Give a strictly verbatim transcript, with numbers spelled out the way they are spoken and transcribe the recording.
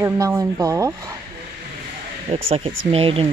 Watermelon bowl. Looks like it's made in